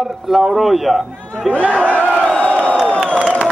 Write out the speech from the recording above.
La Oroya.